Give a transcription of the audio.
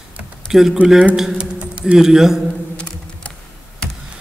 Calculate area.